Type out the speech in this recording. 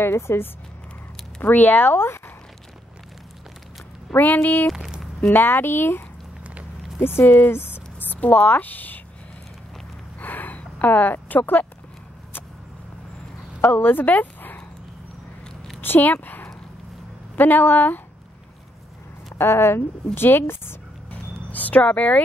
This is Brielle, Randy, Maddie. This is Splosh, Chocolate, Elizabeth, Champ, Vanilla, Jigs, Strawberry.